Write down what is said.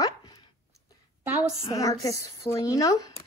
That was Marcus Foligno.